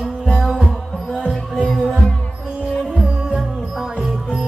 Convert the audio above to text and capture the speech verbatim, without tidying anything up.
แล้วเงินเปลืองมีเรื่องต่อยตี